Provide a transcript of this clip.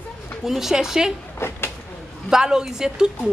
Pou nou chèche valorize tout moun.